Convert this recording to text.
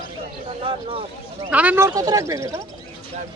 নানের নর কত রাখবেন এটা?